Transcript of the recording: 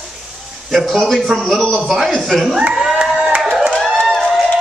You have clothing from Little Leviathan.